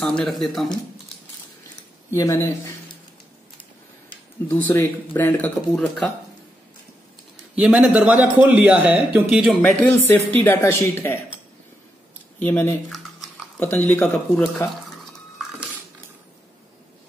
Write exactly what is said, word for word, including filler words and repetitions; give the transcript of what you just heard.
सामने रख देता हूं। ये मैंने दूसरे एक ब्रांड का कपूर रखा। ये मैंने दरवाजा खोल लिया है क्योंकि जो material safety data sheet है, ये मैंने पतंजलि का कपूर रखा।